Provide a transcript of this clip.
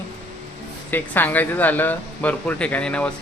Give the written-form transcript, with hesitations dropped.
एक सांगायचं झालं, भरपूर ठिकाणी नवस.